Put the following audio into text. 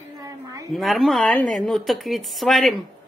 Нормально. Нормальные. Ну, так ведь сварим.